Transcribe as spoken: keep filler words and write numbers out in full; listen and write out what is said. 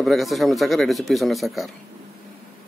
Break আছে সামনের চাকার, এটা হচ্ছে পিছনের চাকার।